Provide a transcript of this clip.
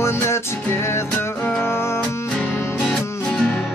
When they're together.